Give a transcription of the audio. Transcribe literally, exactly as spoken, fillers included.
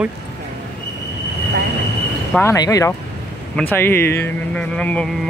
Ba này có gì đâu. Mình xây thì.